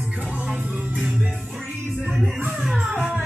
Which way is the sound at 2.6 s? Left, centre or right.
Centre.